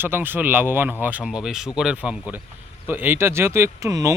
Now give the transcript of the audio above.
শতাংশ লাভবান হওয়া সম্ভব এই শূকরের ফার্ম করে। তো এইটা যেহেতু একটু।